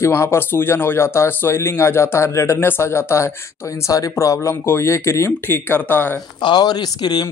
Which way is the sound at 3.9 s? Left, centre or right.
Left.